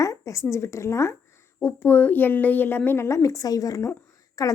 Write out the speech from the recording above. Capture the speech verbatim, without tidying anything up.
பிசைஞ்சு விட்டுறலாம். உப்பு எள் எல்லாமே நல்லா மிக்ஸ் ஆகி வரணும். கலந்து.